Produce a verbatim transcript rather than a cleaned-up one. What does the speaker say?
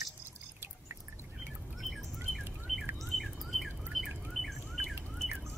(no speech)